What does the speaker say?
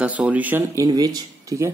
The solution in which, ठीक है।